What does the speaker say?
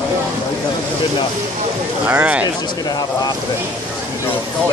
Good enough. All right. This guy's just gonna have a laugh at it.